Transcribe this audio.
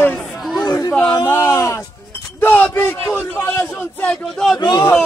Kurwa mać! Dobij, kurwa, leżącego, dobij go!